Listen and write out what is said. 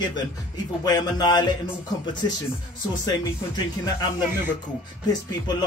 Given. Either way, I'm annihilating all competition. Source save me from drinking that I'm the miracle. Piss people off.